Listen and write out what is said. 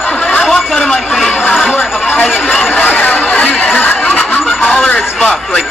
Fuck out of my face. You are a peasant. Dude, you're blue collar as fuck. Like,